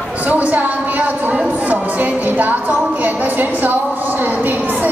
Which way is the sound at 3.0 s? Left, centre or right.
Right.